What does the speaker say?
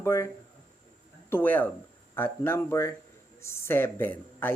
Number 12 at number 7.